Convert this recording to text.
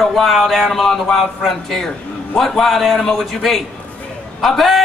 A wild animal on the wild frontier, what wild animal would you be? A bear!